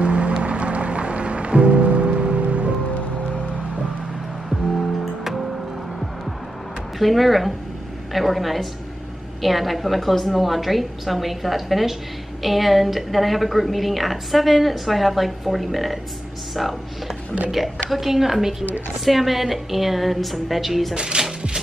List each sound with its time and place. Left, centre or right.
0.0 s music: right
4.5 s music: centre
7.0 s a woman's voice: centre
20.9 s coin: right